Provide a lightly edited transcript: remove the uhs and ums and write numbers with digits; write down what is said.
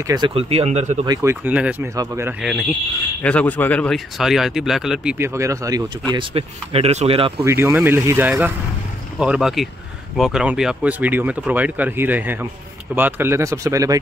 कैसे खुलती है अंदर से, तो भाई कोई खुलने का इसमें हिसाब वगैरह है नहीं, ऐसा कुछ वगैरह भाई सारी आती है। Black colour PPF वगैरह सारी हो चुकी है इस पर। एड्रेस वगैरह आपको वीडियो में मिल ही जाएगा और बाकी वॉक अराउंड भी आपको इस वीडियो में तो प्रोवाइड कर ही रहे हैं हम। तो बात कर लेते हैं सबसे पहले भाई।